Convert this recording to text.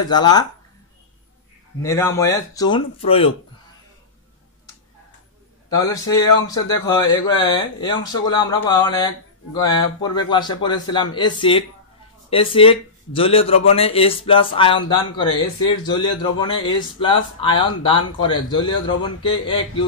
জ্বালা নিরাময়ে চুন প্রয়োগ। তাহলে সেই অংশ দেখো, এই অংশগুলো আমরা অনেক পূর্বে ক্লাসে পড়েছিলাম। অ্যাসিড জলীয় দ্রবণে H+ ion দান করে, অ্যাসিড জলীয় দ্রবণে H+ ion দান করে, জলীয় দ্রবণকে AQ।